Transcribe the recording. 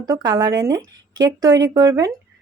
Colour এনে cake তৈরি করবেন।